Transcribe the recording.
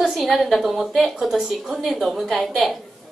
年になるんだと思って、今年度を迎えて。